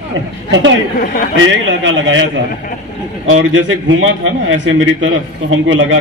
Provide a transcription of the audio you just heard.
यही लड़का लगाया था। और जैसे घूमा था ना ऐसे मेरी तरफ, तो हमको लगा।